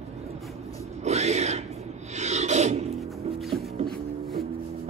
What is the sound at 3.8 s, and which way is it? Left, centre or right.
Beatboxing, centre.